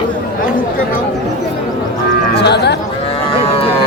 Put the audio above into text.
6000।